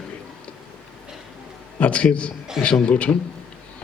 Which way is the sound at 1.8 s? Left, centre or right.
Left.